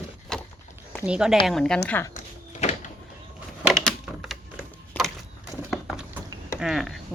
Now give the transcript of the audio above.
นี้ก็แดงเหมือนกันค่ะ